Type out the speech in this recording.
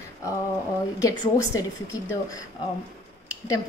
get roasted if you keep the temperature.